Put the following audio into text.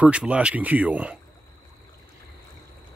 Perch Alaskan Keel.